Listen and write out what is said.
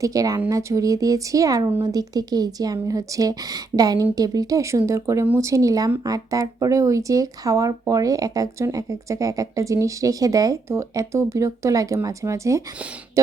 থেকে রান্না ঝরিয়ে দিয়েছি, আর অন্য দিক থেকে এই যে আমি হচ্ছে ডাইনিং টেবিলটা সুন্দর করে মুছে নিলাম। আর তারপরে ওই যে খাওয়ার পরে এক একজন এক এক জায়গায় এক একটা জিনিস রেখে দেয়, তো এত বিরক্ত লাগে মাঝে মাঝে। তো।